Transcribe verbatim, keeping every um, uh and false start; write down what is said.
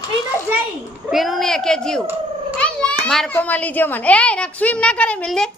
પીનું ને એકે જીવ માર્કો મળી જ્યો મને. એ રક્ષુ, એમ ના કરે, મિલ દે.